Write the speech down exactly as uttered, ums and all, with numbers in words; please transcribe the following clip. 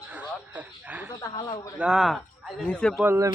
না, নিচে পড়লে।